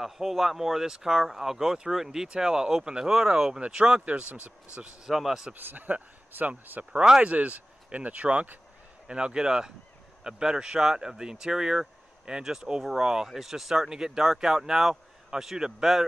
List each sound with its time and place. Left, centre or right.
0.0 s speech: centre; by 4.0 s right
4.0 s speech: right
5.1 s a man's voice: centre
5.5 s a man's voice: right
6.8 s speech: right
9.0 s a man's voice: right; by 16.1 s centre